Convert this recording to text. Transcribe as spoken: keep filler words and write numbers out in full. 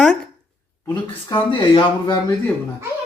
Bak. Bunu kıskandı ya, Yağmur vermedi ya buna.